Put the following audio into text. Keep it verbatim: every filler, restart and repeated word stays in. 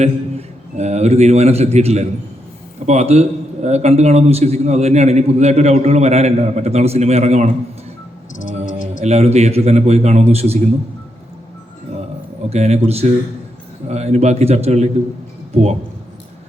ആ, ഒരു തീരുമാനത്തിലെത്തിയിട്ടില്ലായിരുന്നു. അപ്പോൾ അത് ആ, കണ്ടു കാണുമെന്ന് വിശ്വസിക്കുന്നു. അത് തന്നെയാണ്. ഇനി പുതുതായിട്ടൊരു ഔട്ടുകൾ വരാനില്ല. മറ്റന്നാൾ സിനിമ ഇറങ്ങുവാണ്. ആ, എല്ലാവരും തിയേറ്ററിൽ തന്നെ പോയി കാണുമെന്ന് വിശ്വസിക്കുന്നു. ഓക്കെ, അതിനെക്കുറിച്ച് ആ, ഇനി ബാക്കി ചർച്ചകളിലേക്ക് പോവാം.